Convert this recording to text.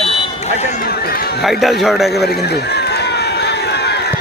Vital shot একেবারে কিন্তু।